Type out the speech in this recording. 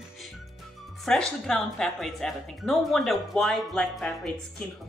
Freshly ground pepper, it's everything. No wonder why black pepper, it's king of